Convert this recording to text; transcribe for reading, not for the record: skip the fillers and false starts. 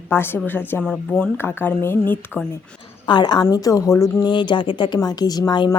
পাশে বসে আছে আমার বোন, কাকার মেয়ে নিতকনে। আর আমি তো হলুদ নিয়ে যাকে তাকে মাখিয়েছি, মাইমা।